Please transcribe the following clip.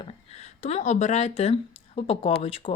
Тому обирайте упаковочку.